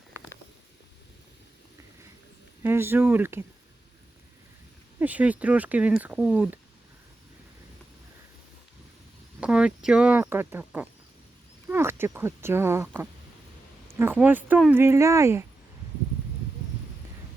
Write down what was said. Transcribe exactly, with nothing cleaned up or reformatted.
Жулькін. Ну, щось трошки він схуд. Котяка така. Ах ти котяка. А хвостом віляє.